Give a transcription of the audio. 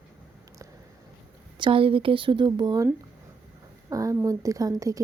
চারিদিকে শুধু বন, আর মধ্যিখান থেকে।